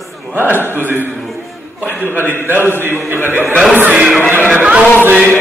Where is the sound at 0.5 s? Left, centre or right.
Left.